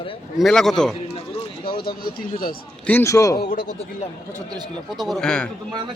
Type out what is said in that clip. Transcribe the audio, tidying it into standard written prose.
মেলা কত? 300। 300। ওটা কত কিনলাম? 136 কিলো। কত বড়? হ্যাঁ।